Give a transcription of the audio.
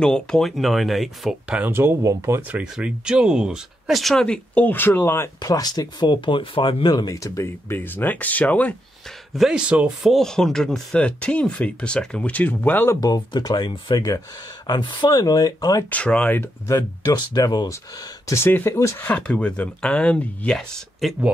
0.98 foot-pounds or 1.33 joules. Let's try the ultralight plastic 4.5mm BBs next, shall we? They saw 413 feet per second, which is well above the claimed figure. And finally, I tried the Dustdevils to see if it was happy with them, and yes, it was.